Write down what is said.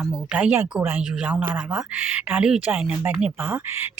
မဟုတ်တိုက်ရိုက်ကိုယ်တိုင်ယူရောင်းလာတာပါ။ဒါလေးကိုကြိုက်ရင်နံပါတ်2ပါ။